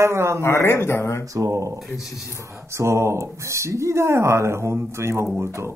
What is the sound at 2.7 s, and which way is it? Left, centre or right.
Speech, right.